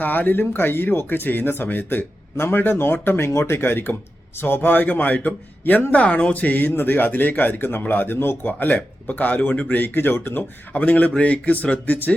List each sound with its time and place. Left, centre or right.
0.0 s speech: left